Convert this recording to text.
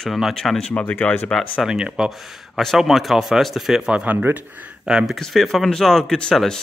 And I challenged some other guys about selling it. Well, I sold my car first, the Fiat 500, because Fiat 500s are good sellers.